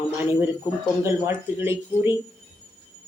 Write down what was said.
அனைவருக்கும் பொங்கல் வாழ்த்துக்களை கூறி.